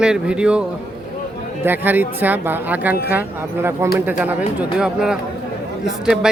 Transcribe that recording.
Video দেখার ইচ্ছা বা আকাঙ্ক্ষা আপনারা কমেন্টে জানাবেন। যদিও আপনারা স্টেপ বাই